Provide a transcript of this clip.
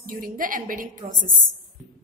during the embedding process.